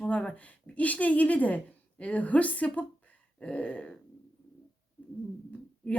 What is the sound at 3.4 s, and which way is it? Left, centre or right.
Speech, left.